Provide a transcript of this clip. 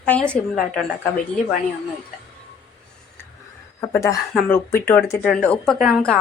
ഭയങ്കര സിമ്പിളായിട്ട് ഉണ്ടാക്കാം, വലിയ പണിയൊന്നുമില്ല. അപ്പോൾ ഇതാ നമ്മൾ ഉപ്പിട്ട് കൊടുത്തിട്ടുണ്ട്. ഉപ്പൊക്കെ നമുക്ക്.